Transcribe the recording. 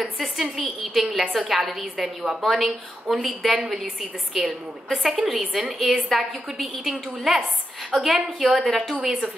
Consistently eating lesser calories than you are burning, only then will you see the scale moving. The second reason is that you could be eating too less. Again, here there are two ways of